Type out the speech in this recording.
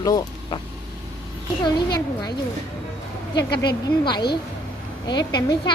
ลูก พี่โทนี่เวียนหัวอยู่ อย่างกับแผ่นดินไหว เอ๊ะแต่ไม่ใช่